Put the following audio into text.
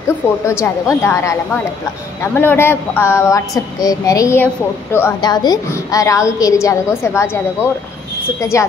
Photo ஜாதகம் தாராளமாக அனுப்பலாம். நம்மளோட வாட்ஸ்அப்புக்கு நிறைய ஃபோட்டோ, அதாவது ராகு கேது ஜாதகம், செவ்வாய் ஜாதகம், சுத்த ஜாதகம்.